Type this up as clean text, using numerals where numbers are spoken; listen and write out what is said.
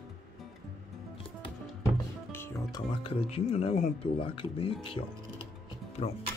Aqui, ó, tá lacradinho, né? Vou romper o lacre bem aqui, ó. Pronto.